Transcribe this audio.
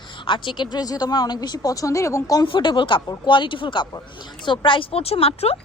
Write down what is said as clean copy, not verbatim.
আর চেকের ড্রেস যেহেতু আমার অনেক বেশি পছন্দের এবং কমফোর্টেবল কাপড়, কোয়ালিটিফুল কাপড়। সো প্রাইস পড়ছে মাত্র।